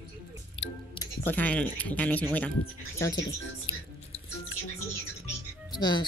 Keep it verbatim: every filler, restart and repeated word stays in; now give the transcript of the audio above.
口菜很淡，没什么味道，就这里。这个。